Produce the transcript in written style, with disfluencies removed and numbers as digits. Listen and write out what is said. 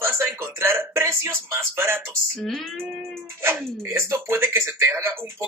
Vas a encontrar precios más baratos. Esto puede que se te haga un poco.